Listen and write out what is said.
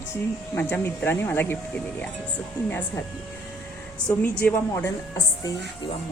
जी माझ्या मित्राने मला गिफ्ट केलेली आहे. सो ती मी आज घातली. सो मी जेव्हा मॉडर्न असते तेव्हा.